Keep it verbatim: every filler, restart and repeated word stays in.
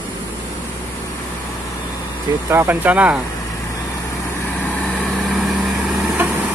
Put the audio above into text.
Citra Kencana.